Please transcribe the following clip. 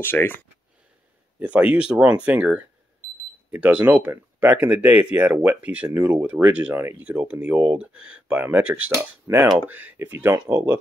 Safe. If I use the wrong finger, it doesn't open. Back in the day, if you had a wet piece of noodle with ridges on it, you could open the old biometric stuff. Now, if you don't, oh look,